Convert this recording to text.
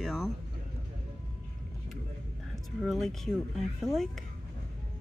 That's really cute. I feel like